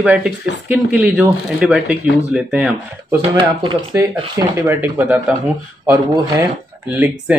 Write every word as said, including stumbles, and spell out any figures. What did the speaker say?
Antibiotics skin के लिए जो एंटीबायोटिक यूज़ लेते हैं हम, उसमें मैं आपको सबसे अच्छी एंटीबायोटिक बताता हूँ और वो है लिक्सेन।